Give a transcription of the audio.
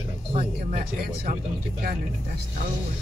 Vaikka mä ensi alkuun tykännyt tästä alueesta.